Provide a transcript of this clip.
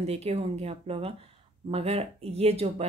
देखे होंगे आप लोग, मगर ये जो।